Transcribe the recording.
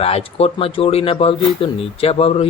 રાજકોટમાં ચોળીના ભાવ જોઈએ તો નીચા ભાવ.